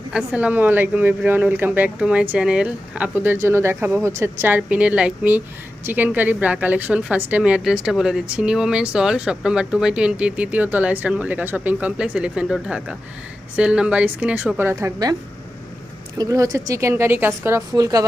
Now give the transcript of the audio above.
আসসালামু আলাইকুম everyone, welcome back to my channel. আপুদের জন্য দেখাবো হচ্ছে 4 পিনের like me chikankari bra collection. First time অ্যাড্রেসটা বলে দিচ্ছি, new women's hall, shop number 2/20, তৃতীয় তলা, eastern Mallika shopping complex, Elephant Road, Dhaka. Cell number স্ক্রিনে শো করা থাকবে। এগুলো হচ্ছে চিকেন কারি কাজ করা, ফুল কাভার।